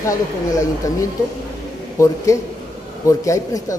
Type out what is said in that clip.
Con el ayuntamiento, ¿por qué? Porque hay prestadores.